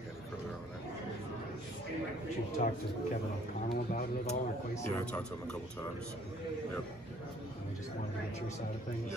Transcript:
Any further on that. Did you talk to Kevin O'Connell about it at all, or Kwesi? Yeah, I talked to him a couple times. Yep. And I just wanted to get your side of things.